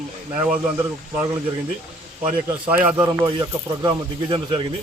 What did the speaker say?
న్యాయవాదులు అందరూ పాల్గొనడం జరిగింది. వారి యొక్క సాయి ఆధారంలో ఈ యొక్క ప్రోగ్రాం దిగ్విజయం జరిగింది.